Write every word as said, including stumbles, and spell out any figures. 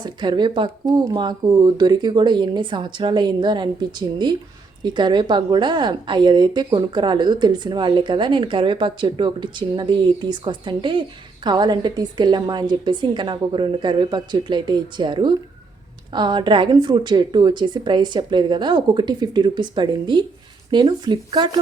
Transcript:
అసలు కరివేపాకు మాకు దొరికి కూడా ఎన్ని సంవత్సరాలు అయిందో అని అనిపించింది. ఈ కరివేపాకు కూడా అదైతే కొనుక్కరాలేదు, తెలిసిన వాళ్ళే కదా. నేను కరివేపాకు చెట్టు ఒకటి చిన్నది తీసుకొస్తుంటే కావాలంటే తీసుకెళ్ళమ్మా అని చెప్పేసి ఇంకా నాకు ఒక రెండు కరివేపాకు చెట్లు అయితే ఇచ్చారు. డ్రాగన్ ఫ్రూట్ చెట్టు వచ్చేసి ప్రైస్ చెప్పలేదు కదా, ఒక్కొక్కటి ఫిఫ్టీ రూపీస్ పడింది. నేను ఫ్లిప్కార్ట్లో.